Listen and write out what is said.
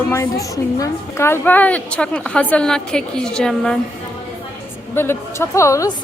Almayı düşündüm. Galiba hazelnut cake yiyeceğim ben. Böyle çatal alırız.